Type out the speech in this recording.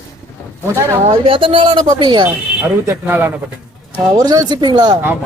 இது எத்தனை நாளான பார்ப்பீங்க? 68 நாள் ஆன பட்டிங்க. ஒரிஜினல் சிப்பிங்களா? ஆமா.